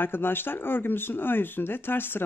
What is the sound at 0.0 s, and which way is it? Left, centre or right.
Speech, left.